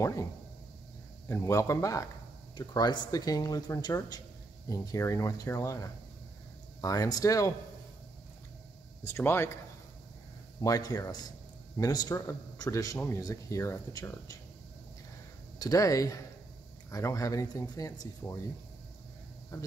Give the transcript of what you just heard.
Morning, and welcome back to Christ the King Lutheran Church in Cary, North Carolina. I am still Mr. Mike Harris, Minister of Traditional Music here at the church. Today, I don't have anything fancy for you. I've